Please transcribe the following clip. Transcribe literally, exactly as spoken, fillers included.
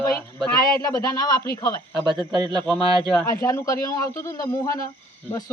ભાઈ બચત- આયા એટલા બધા ના વાપરી ખવાય. આ બચત કરી એટલે કોમ આયા છે. હજારનું કરિયાણું આવતું હતું ને તો હું હે ને બસો.